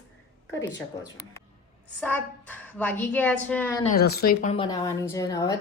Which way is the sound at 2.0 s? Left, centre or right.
Centre.